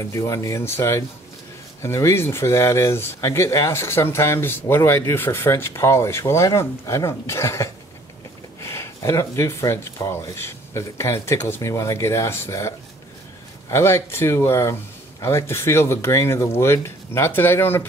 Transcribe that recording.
Do on the inside. And the reason for that is I get asked sometimes, what do I do for French polish? Well, I don't do French polish, but it kind of tickles me when I get asked that. I like to feel the grain of the wood. Not that I don't